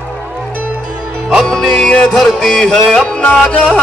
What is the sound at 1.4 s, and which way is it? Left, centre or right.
Music, centre.